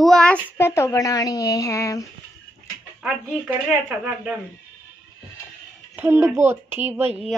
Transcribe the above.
आस पे तो बनानी है। आज ही कर रहा था गार्डन। ठंड बहुत थी भैया।